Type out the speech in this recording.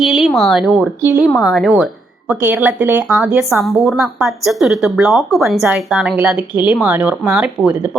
കിളിമാനൂർ. കിളിമാനൂർ. അപ്പോൾ കേരളത്തിലെ ആദ്യ സമ്പൂർണ്ണ പച്ചത്തുരുത്ത് ബ്ലോക്ക് പഞ്ചായത്താണെങ്കിൽ അത് കിളിമാനൂർ, മാറിപ്പോരുത്. ഇപ്പോൾ